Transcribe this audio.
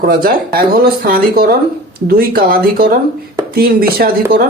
করা যায়। এক হলো স্থানাধিকরণ, দুই কালাধিকরণ, তিন বিষয়াধিকরণ।